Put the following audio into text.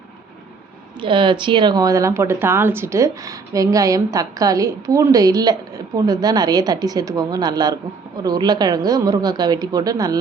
சீரகம் இதெல்லாம் போட்டு தாளிச்சிட்டு வெங்காயம், தக்காளி, பூண்டு இல்லை, பூண்டு தான் நிறைய தட்டி சேர்த்துக்கோங்க, நல்லாயிருக்கும். ஒரு உருளைக்கிழங்கு, முருங்கைக்காய் வெட்டி போட்டு நல்லா.